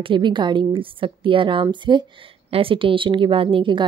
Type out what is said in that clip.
के लिए भी गाड़ी मिल सकती है आराम से, ऐसी टेंशन की बात नहीं कि।